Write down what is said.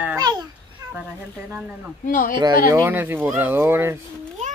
Para gente grande no. No, es crayones y borradores.